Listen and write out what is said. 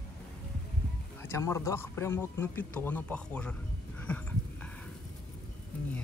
Хотя мордаха прям вот на питона похожа. Не.